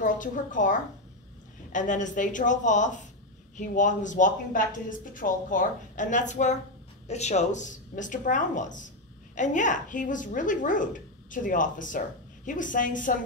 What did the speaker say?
Girl to her car, and then as they drove off, he was walking back to his patrol car, and that's where it shows Mr. Brown was. And yeah, he was really rude to the officer. He was saying some